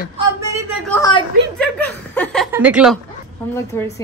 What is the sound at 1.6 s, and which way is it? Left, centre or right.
Chuckle, centre.